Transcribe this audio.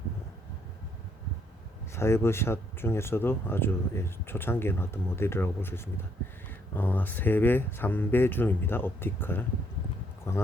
사이버샷 중에서도 아주 초창기에 나왔던 모델이라고 볼 수 있습니다. 3배, 3배 줌입니다. Optical. 광학.